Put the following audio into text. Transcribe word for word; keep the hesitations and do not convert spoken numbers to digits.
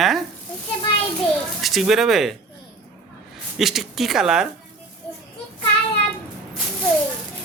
হ্যাঁ, স্টিক বেরোবে। স্টিক কি কালার?